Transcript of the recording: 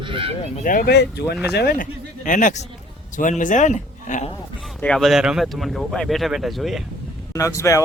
મજા આવે ભાઈ જોવાની, મજા આવે ને? હે નક્ષ, જોવાની મજા આવે ને? હા, આ બધા રમે તો મને કે પપ્પા બેઠા બેઠા જોઈએ. નક્ષભાઈ.